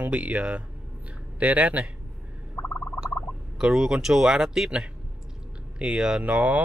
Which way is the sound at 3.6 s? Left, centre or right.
Centre.